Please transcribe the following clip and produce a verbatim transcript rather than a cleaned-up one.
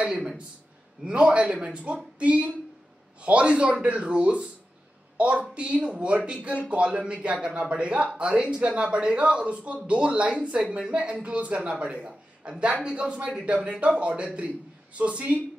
Elements, नौ elements को तीन horizontal रोज और तीन वर्टिकल कॉलम में क्या करना पड़ेगा, अरेंज करना पड़ेगा और उसको दो लाइन सेगमेंट में एनक्लोज करना पड़ेगा। And that becomes my determinant of order three. So see.